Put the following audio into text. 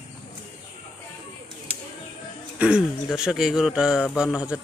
দর্শক, এই গরুটা 52,000।